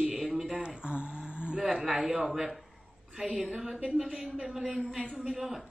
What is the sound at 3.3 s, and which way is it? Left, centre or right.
A woman's voice, right.